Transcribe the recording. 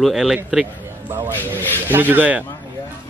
Blue Electric. Bawah ya. Ini juga ya?